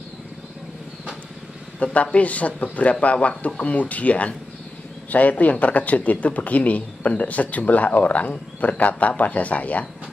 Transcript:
Tetapi beberapa waktu kemudian, saya itu yang terkejut itu begini, sejumlah orang berkata pada saya,